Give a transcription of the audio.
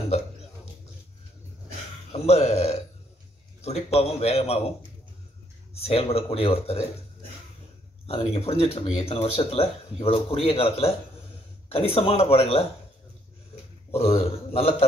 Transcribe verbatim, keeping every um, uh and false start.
நண்பர் ரொம்ப துடிப்பாகவும் வேகமாகவும் செயல்படக்கூடிய ஒருத்தர். அதை நீங்கள் புரிஞ்சிட்ருப்பீங்க. இத்தனை வருஷத்தில் இவ்வளோ குறுகிய காலத்தில் கணிசமான படங்களை ஒரு நல்ல.